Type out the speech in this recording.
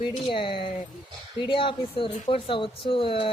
PD office reports అవ్వచ్చు.